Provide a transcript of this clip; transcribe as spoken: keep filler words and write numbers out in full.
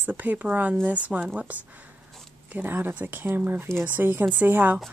The paper on this one, whoops, get out of the camera view so you can see how